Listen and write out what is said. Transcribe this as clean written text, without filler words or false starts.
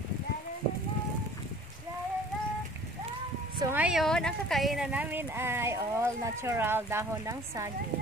So ngayon, ang kakainan namin ay all natural dahon ng saging.